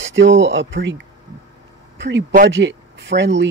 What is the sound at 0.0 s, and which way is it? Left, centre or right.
Speech, right.